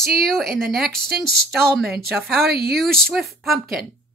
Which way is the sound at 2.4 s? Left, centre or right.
Right.